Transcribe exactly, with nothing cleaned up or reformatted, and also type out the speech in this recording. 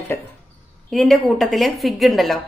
ഇതിന്റെ കൂട്ടത്തിൽ ഫിഗ് ഉണ്ടല്ലോ.